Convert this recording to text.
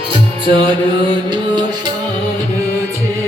চরণ সরোজে।